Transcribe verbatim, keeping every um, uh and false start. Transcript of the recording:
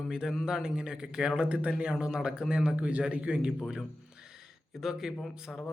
ഇതെന്താണ് ഇങ്ങനെയൊക്കെ കേരളത്തിൽ തന്നെയാണോ നടക്കുന്നതെന്നൊക്കെ വിചാരിക്കുമെങ്കിൽ പോലും ഇതൊക്കെ ഇപ്പം സർവ്വ.